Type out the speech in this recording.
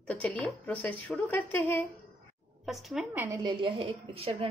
तो चलिए प्रोसेस शुरू करते हैं। फर्स्ट में मैंने ले लिया है एक मिक्सचर।